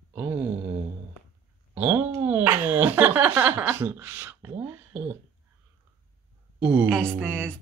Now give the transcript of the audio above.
Oh. Oh. Wow. Ezt nézd.